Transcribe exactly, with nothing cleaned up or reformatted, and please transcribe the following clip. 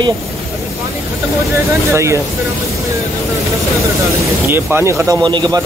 पानी खत्म हो जाएगा। सही है। फिर हम इसमें लहसुन अदरक डालेंगे। ये पानी ख़त्म होने के बाद।